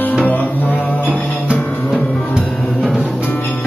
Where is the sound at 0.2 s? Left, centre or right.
Left.